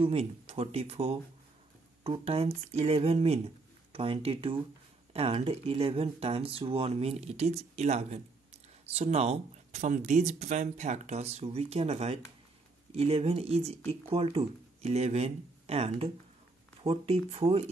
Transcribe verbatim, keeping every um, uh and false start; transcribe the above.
Mean forty-four, two times eleven mean twenty-two, and eleven times one mean it is eleven. So now from these prime factors we can write eleven is equal to eleven and forty-four.